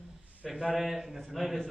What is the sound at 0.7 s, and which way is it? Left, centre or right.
Speech, centre.